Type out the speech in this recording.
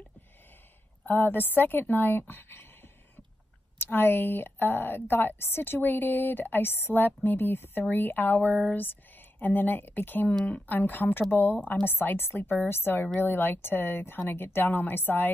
The second night, I got situated. I slept maybe 3 hours, and then it became uncomfortable. I'm a side sleeper, so I really like to kind of get down on my side.